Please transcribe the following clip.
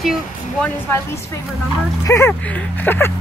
1 is my least favorite number.